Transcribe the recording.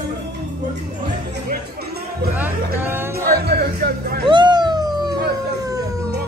Woo!